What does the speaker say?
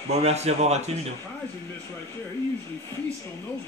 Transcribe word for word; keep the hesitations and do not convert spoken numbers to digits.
Bon, merci d'avoir raté, Mino. Surprising miss right there. He usually feasts on those.